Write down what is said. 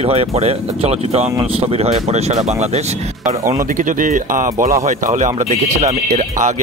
হয়ে পড়ে, চলচ্চিত্র অঙ্গন স্থবির হয়ে পড়ে সারা বাংলাদেশ। আর অন্যদিকে যদি বলা হয় তাহলে আমরা দেখেছিলাম এর আগে।